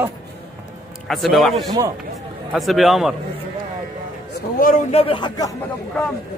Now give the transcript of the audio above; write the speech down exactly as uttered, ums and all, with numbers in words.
حسب يا وحش، حسب يا قمر. صوروا النبي الحاج أحمد أبو كام.